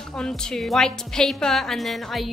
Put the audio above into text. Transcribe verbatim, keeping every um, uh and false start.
Onto white paper, and then I